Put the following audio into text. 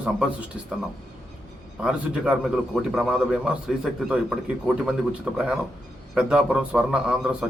సంపద సృష్టిస్తున్నాం. పారిశుధ్య కార్మికులు కోటి ప్రమాద బీమా, స్త్రీశక్తితో ఇప్పటికీ కోటి మందికి ఉచిత ప్రయాణం. పెద్దాపురం స్వర్ణ ఆంధ్ర.